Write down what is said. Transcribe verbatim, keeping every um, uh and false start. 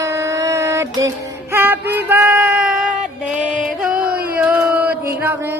Birthday, Happy birthday to you. อีกรอบหนึง.